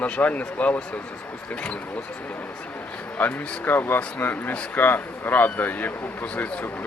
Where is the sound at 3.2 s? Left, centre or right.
Left.